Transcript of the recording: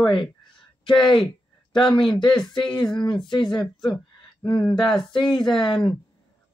Okay, that means this season, that season.